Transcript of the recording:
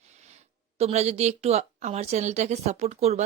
তোমরা যদি একটু আমার চ্যানেলটাকে সাপোর্ট করবা।